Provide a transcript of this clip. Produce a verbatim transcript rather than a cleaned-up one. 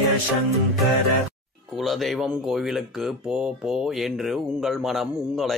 குலதெய்வம் கோவிலுக்கு போ போ என்று உங்கள் மனம் உங்களை.